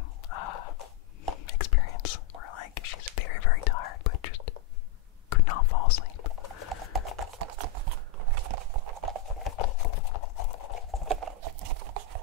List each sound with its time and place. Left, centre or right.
0.3 s a sound: left
1.3 s whispering: left
7.0 s horse: right
9.4 s clip-clop: left
11.1 s clip-clop: right